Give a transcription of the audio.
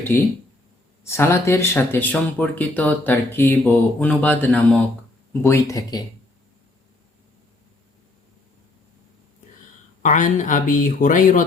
এটি সালাতের সাথে সম্পর্কিত তারকিব ও অনুবাদ নামক বই থেকে। আন আবি হুরায়রা।